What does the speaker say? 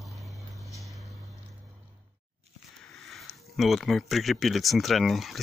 Ну вот мы прикрепили центральный.